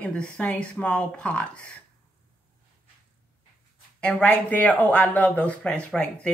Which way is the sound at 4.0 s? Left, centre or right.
Centre.